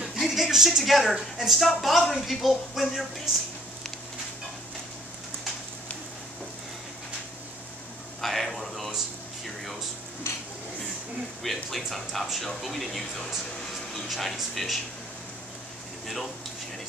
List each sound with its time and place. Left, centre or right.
0.2 s speech: centre
8.2 s a sound: centre
10.3 s stir: left
11.4 s speech: centre